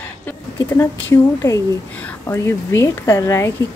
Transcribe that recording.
कितना क्यूट है ये, और ये वेट कर रहा है कि।